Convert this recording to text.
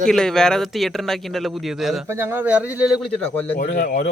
വേറെ തിയേറ്റർ ഉണ്ടാക്കിയിട്ടുണ്ടല്ലോ പുതിയത് ഏതാ? ഇപ്പൊ ഞങ്ങൾ വേറെ ജില്ലയിലേക്ക് വിളിച്ചിട്ടാ, കൊല്ലം. ഓരോ.